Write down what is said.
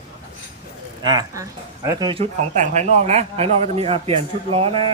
อ่ะ อันนี้คือชุดของแต่งภายนอกนะ ภายนอกก็จะมีเปลี่ยนชุดล้อหน้า